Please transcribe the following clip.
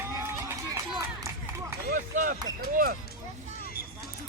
Хорош, Славка, хорош!